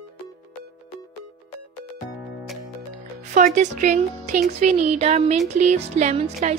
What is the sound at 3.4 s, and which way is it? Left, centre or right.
Speech, right.